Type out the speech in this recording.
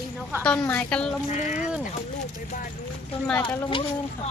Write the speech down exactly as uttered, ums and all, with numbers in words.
ต้นไม้ก็ร่มรื่น ต้นไม้ก็ร่มรื่นค่ะ